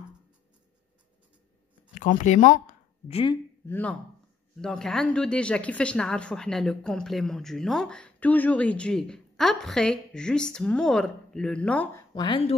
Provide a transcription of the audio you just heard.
Complément du nom. Donc عنده déjà كيفاش نعرفوا حنا le complément du nom؟ Toujours يجي après, juste مور le nom وعنده.